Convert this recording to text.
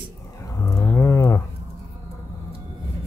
Ah.